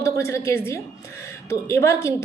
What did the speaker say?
করেছিলেন কেস দিয়ে। তো এবার কিন্তু।